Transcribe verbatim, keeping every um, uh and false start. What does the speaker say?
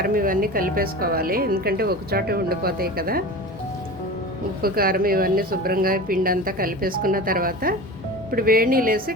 ఇవన్నీ కలిపేసుకోవాలి, ఎందుకంటే ఒక చోట ఉండిపోతాయి కదా. ఉప్పు కారం ఇవన్నీ శుభ్రంగా పిండి అంతా కలిపేసుకున్న తర్వాత ఇప్పుడు వేడి నీళ్ళు వేసి.